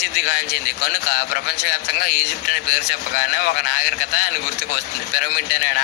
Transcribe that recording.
ప్రసిద్ధిగాంచింది. కనుక ప్రపంచవ్యాప్తంగా ఈజిప్ట్ అని పేరు చెప్పగానే ఒక నాగరికత అని గుర్తుకు వస్తుంది. పిరమిడ్ అనే.